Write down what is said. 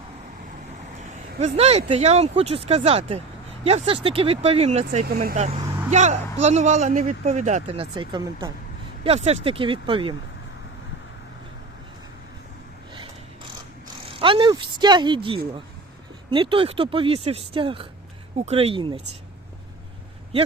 Ви знаєте, я вам хочу сказати, я все ж таки відповім на цей коментар. Я планувала не відповідати на цей коментар. Я все ж таки відповім. А не в стягі діло. Не той, хто повісив стяг, українець.